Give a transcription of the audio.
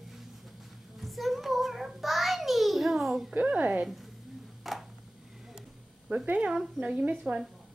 Some more bunnies. Oh, good. Look down. No, you missed one.